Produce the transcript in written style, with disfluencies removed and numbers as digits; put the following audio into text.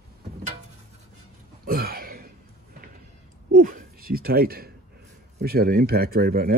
Ooh, she's tight. Wish I had an impact right about now.